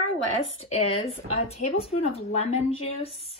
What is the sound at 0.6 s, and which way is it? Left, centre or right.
Speech, left.